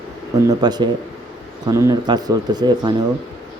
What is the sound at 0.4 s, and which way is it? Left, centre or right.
A man's voice, centre.